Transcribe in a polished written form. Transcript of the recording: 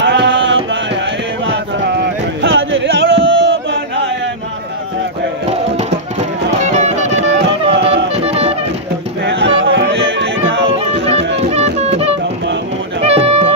Haji yaro bana ya masa.